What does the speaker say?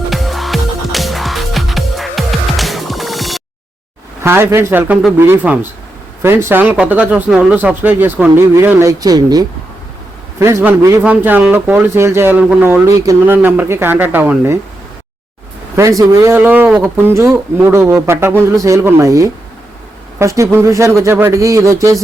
Hi friends, welcome to BD Farms. Friends, channel కొత్తగా చూస్తున్న వాళ్ళు సబ్స్క్రైబ్ చేసుకోండి, వీడియోని లైక్ చేయండి. ఫ్రెండ్స్, మన బీడీ ఫార్మ్ ఛానల్లో కోళ్ళు సేల్ చేయాలనుకున్న వాళ్ళు ఈ కింద ఉన్న నెంబర్కి కాంటాక్ట్ అవ్వండి. ఫ్రెండ్స్, ఈ వీడియోలో ఒక పుంజు, మూడు పట్టా పుంజులు సేల్కున్నాయి. ఫస్ట్ ఈ పుంజు విషయానికి వచ్చేప్పటికి ఇది వచ్చేసి.